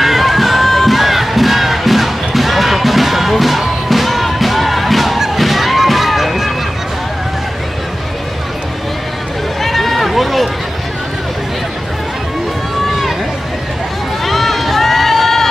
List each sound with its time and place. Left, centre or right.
0.0 s crowd: centre
9.6 s run: centre
14.2 s run: centre